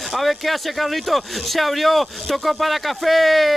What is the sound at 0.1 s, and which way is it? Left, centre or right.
Speech, centre.